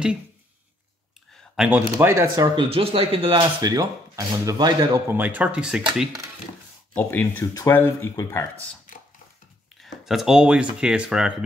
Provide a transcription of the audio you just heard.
I'm going to divide that circle just like in the last video. I'm going to divide that up with my 30-60 up into 12 equal parts. So that's always the case for Archimedes.